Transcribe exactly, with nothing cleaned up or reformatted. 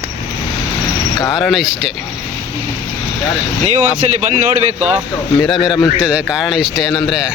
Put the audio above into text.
ಕಾರಣ ಇಷ್ಟೇ. ನೀವು ಒಂದ್ಸಲಿ ಬಂದು ನೋಡಬೇಕು. ಮಿರ ಮಿರ ಮಿಂಚ್ತಿದೆ. ಕಾರಣ ಇಷ್ಟೇ, ಏನಂದರೆ.